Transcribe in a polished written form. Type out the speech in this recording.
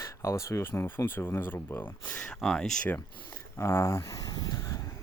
Але свою основну функцію вони зробили. А, і ще.